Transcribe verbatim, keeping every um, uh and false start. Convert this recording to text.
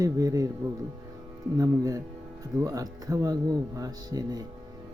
ಬೇರೆ ಇರ್ಬೋದು, ನಮ್ಗೆ ಅದು ಅರ್ಥವಾಗುವ ಭಾಷೆನೇ.